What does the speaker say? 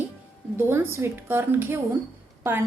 2 sweetcorn घेऊन पाणी.